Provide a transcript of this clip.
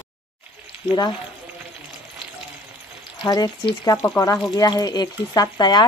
मेरा हर एक चीज़ का पकौड़ा हो गया है एक ही साथ तैयार।